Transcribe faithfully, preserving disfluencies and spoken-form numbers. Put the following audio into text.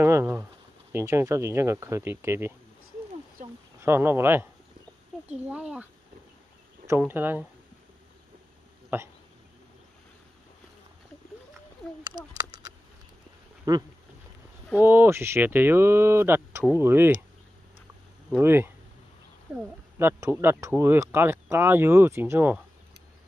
Chính chân cho chính chân cái khởi thì cái đi. Sao nó不来？这来呀。中起来。来。嗯。哦，谢谢的哟，đặt thủ rồi. Rồi. Đặt thủ đặt thủ rồi, cá cá哟，真正。